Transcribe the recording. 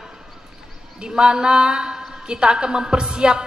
Di mana kita akan mempersiapkan.